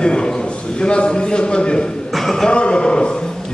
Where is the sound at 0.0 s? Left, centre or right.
Left.